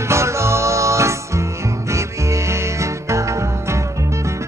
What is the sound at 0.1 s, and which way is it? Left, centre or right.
Music, right.